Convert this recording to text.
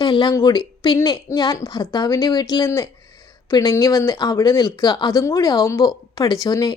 എല്ലാം കൂടി. പിന്നെ ഞാൻ ഭർത്താവിന്റെ വീട്ടിൽ നിന്ന് പിണങ്ങി വന്ന് അവിടെ നിൽക്കുക, അതും കൂടി ആവുമ്പോൾ പഠിച്ചോനെ.